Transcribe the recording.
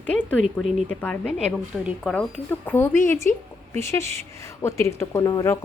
তৈরি করে নিতে পারবেন এবং তৈরি করাও কিন্তু খুবই ইজি, বিশেষ অতিরিক্ত কোনো রকম।